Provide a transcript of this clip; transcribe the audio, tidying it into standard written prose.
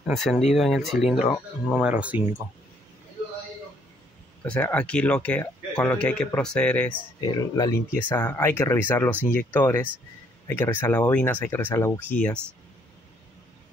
Encendido en el cilindro número 5. Entonces aquí con lo que hay que proceder es la limpieza. Hay que revisar los inyectores, hay que revisar las bobinas, hay que revisar las bujías.